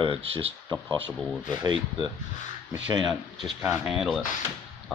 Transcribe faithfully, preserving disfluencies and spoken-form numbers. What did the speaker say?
It's just not possible with the heat. The machine just can't handle it.